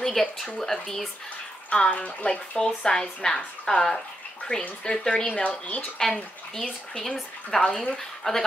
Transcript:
Get two of these like full-size mask creams. They're 30 mil each, and these creams value are like